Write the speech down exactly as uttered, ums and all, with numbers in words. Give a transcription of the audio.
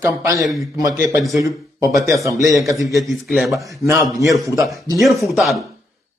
Campanha de que para dizer para bater a Assembleia, que que escreva, não, dinheiro furtado. Dinheiro furtado.